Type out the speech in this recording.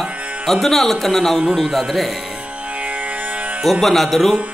14 ನಾವು ನೋಡುವುದಾದರೆ, ಒಬ್ಬನಾದರೂ.